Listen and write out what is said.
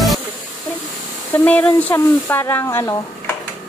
So, meron siyang parang ano,